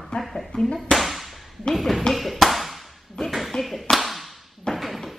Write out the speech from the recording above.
Taka tina tam, dika dika tam, dika dika tam, dika.